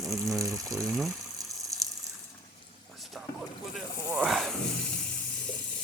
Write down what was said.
Одною рукою, ну. Ось так от буде. О.